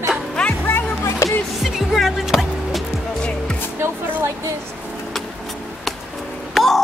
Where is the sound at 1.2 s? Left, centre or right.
Left.